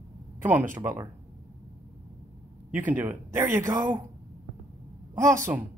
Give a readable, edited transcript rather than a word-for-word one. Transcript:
Come on, Mr. Butler. You can do it. There you go. Awesome.